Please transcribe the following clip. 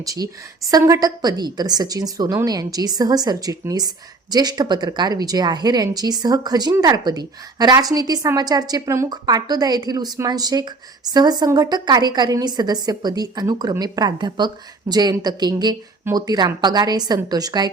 यांची संघटकपदी तर सचिन सोनवणे यांची सहसरचिटणीस, ज्येष्ठ पत्रकार विजय आहेर यांची सहखजिनदारपदी, राजनीती समाचारचे प्रमुख पाटोदा येथील उस्मान शेख सहसंघटक कार्यकारिणी सदस्यपदी अनुक्रमे प्राध्यापक जयंत केंगे, मोतीराम पगारे, संतोष गायकवाड.